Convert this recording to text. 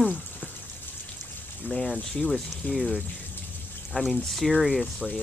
Man, she was huge. I mean, seriously,